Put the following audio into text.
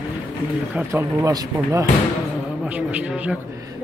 Kartal Buğlaspor'la maç başlayacak.